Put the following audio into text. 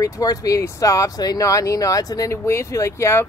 towards me, and he stops, and I nod, and he nods, and then he waves me like, yeah,